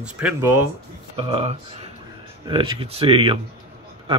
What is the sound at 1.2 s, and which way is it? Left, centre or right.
Speech, right.